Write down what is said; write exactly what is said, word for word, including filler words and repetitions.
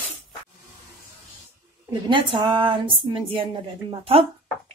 البنات ها المسمن ديالنا بعد ما طاب.